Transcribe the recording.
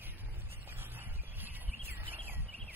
(no speech)